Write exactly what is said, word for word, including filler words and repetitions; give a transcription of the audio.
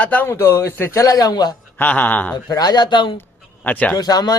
आता हूँ तो इससे चला जाऊंगा। हाँ हाँ हाँ और फिर आ जाता हूँ। अच्छा। जो सामान।